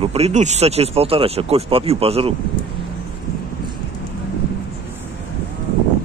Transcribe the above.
Ну приду часа через полтора, сейчас кофе попью, пожру.